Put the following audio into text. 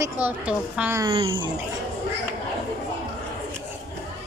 Difficult to find.